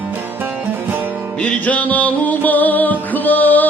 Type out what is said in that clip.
Bir can almakla.